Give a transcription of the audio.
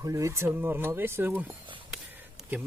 Регулюється норма висіву. Таким.